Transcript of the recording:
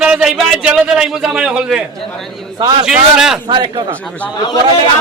যাইবা, জেলো দিলাইমু জামাই হল রে। স্যার, খুশি হইও না? স্যার, এক কথা।